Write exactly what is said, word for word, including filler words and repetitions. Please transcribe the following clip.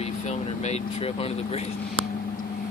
Be filming her maiden trip under the bridge.